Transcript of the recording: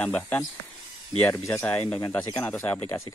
Tambahkan biar bisa saya implementasikan atau saya aplikasikan.